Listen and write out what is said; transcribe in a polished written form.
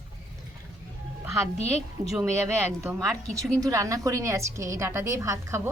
ভাত দিয়ে জমে যাবে একদম। আর কিছু কিন্তু রান্না করিনি আজকে, এই ডাঁটা দিয়ে ভাত খাবো।